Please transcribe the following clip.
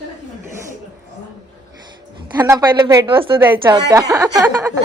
त्यांना पहिले भेटवस्तू द्यायच्या होत्या.